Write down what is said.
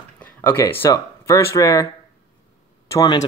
Okay, so first rare, Torment of